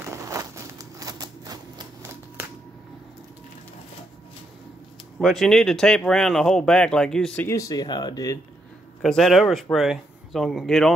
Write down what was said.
But you need to tape around the whole back like you see how I did, because that overspray is going to get on.